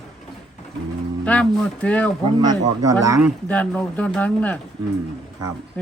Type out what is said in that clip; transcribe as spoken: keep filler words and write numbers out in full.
อืม ตามงวดเที่ยวผม มันมักออกย้อนหลัง ด้านออกย้อนหลังนะ อืมครับ